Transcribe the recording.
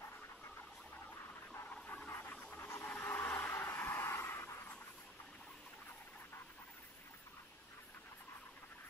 (no speech)